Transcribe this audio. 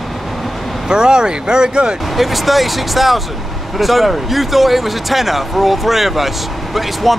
Ferrari, very good. It was 36,000. So you thought it was a tenner for all three of us, but it's 1.